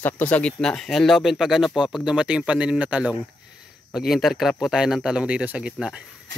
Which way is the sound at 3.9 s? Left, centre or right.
Centre.